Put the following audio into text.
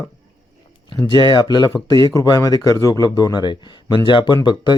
जे आहे आपल्याला फक्त 1 रुपयामध्ये कर्ज उपलब्ध होणार आहे. म्हणजे आपण फक्त